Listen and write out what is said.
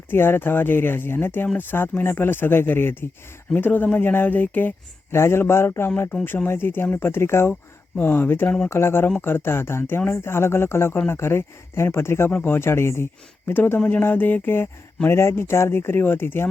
વ્યક્તિ હારે થવા જઈ રહ્યા છે અને તેમણે 7 મહિના પહેલાં સગાઈ કરી હતી. મિત્રો, તમને જણાવી દઈએ કે રાજલ બારોટ હમણાં ટૂંક સમયથી તેમની પત્રિકાઓ વિતરણ પણ કલાકારોમાં કરતા હતા અને તેમણે અલગ અલગ કલાકારોના ઘરે તેમની પત્રિકા પણ પહોંચાડી હતી. મિત્રો, તમને જણાવી દઈએ કે મણિરાજની ચાર દીકરીઓ હતી. તેમાં.